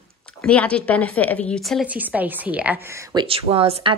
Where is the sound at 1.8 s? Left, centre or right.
Right.